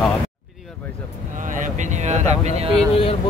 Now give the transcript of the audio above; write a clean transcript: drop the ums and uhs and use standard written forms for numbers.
Happy New Year भाई साहब। Happy New Year, Happy New Year.